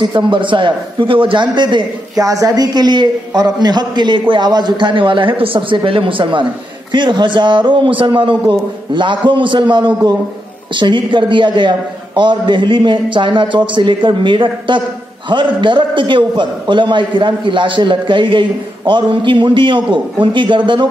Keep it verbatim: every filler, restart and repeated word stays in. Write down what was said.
सितम बरसाया, क्योंकि वो जानते थे कि आज़ादी के लिए और अपने हक के लिए कोई आवाज़ उठाने वाला है तो सबसे पहले मुसलमान है। फिर हजारों मुसलमानों को, लाखों मुसलमानों को शहीद कर दिया गया और दिल्ली में चाइना चौक से लेकर मेरठ तक हर दरख्त के ऊपर उलमाए किराम की लाशें लटकाई गई और उनकी मुंडियों को, उनकी गर्दनों।